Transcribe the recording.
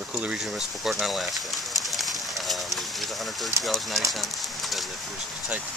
Coulee Region Municipal Court in Onalaska. It was $132.90. Says if you wish to take